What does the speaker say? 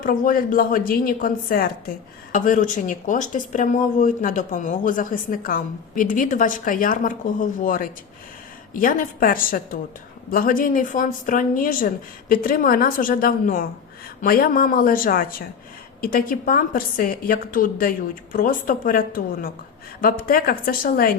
Проводять благодійні концерти, а виручені кошти спрямовують на допомогу захисникам. Відвідувачка ярмарку говорить: "Я не вперше тут. Благодійний фонд «Стронг Ніжин» підтримує нас уже давно. Моя мама лежача, і такі памперси, як тут дають, просто порятунок. В аптеках це шалені.